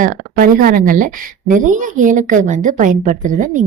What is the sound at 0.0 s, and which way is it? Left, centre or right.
A woman's voice, right.